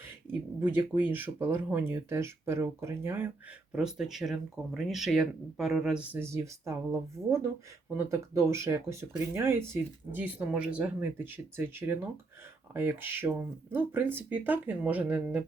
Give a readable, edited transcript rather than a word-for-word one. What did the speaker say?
І будь-яку іншу пеларгонію теж переукореняю просто черенком. Раніше я пару разів ставила в воду, воно так довше якось укоріняється і дійсно може загнити цей черенок. А якщо, ну, в принципі, і так він може не